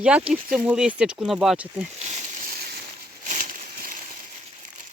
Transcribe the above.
Як їх в цьому листячку набачити?